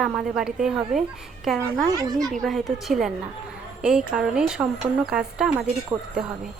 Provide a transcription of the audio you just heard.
আমাদের বাড়িতেই হবে, কেননা উনি বিবাহিত ছিলেন না, এই কারণেই সম্পূর্ণ কাজটা আমাদেরই করতে হবে।